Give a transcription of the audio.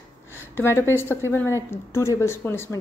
Tomato paste तकरीबन मैंने 2 table spoon इसमें।